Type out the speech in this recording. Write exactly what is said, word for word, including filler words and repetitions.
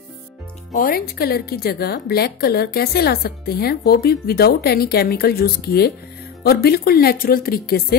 Orange colour की जगह black colour कैसे ला सकते हैं, वो भी without any chemical use किए और बिल्कुल नेचुरल तरीके से।